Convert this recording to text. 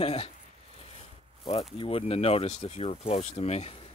But you wouldn't have noticed if you were close to me.